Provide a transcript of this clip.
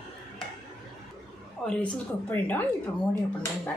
ஒரு whistle cook பண்ணிட்டோம். இப்போ மூடி ஓப்பன் பண்ணி.